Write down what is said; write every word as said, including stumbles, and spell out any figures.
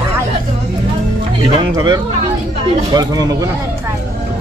Y vamos a ver cuáles son las más buenas.